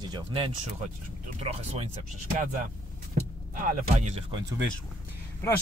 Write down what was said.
O wnętrzu, chociaż mi tu trochę słońce przeszkadza, ale fajnie, że w końcu wyszło. Proszę.